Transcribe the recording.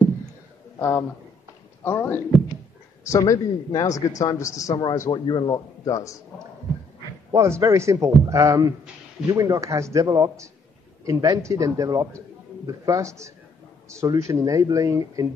All right. So maybe now's a good time just to summarize what Uwinloc does. Well, it's very simple. Uwinloc has invented and developed the first solution enabling